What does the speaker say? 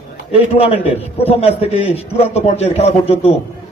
এই টুর্নামেন্টের প্রথম ম্যাচ থেকে চূড়ান্ত পর্যায়ের খেলা পর্যন্ত।